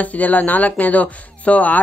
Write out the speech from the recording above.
ಇದೆಲ್ಲ ನಾಲ್ಕನೇದು. ಸೊ.